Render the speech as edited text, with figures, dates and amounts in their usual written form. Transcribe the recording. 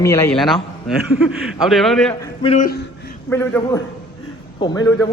มีอะไรอีกแล้วเนาะ อัปเดตบ้างเนี่ยไม่รู้จะพูด ผมไม่รู้จะ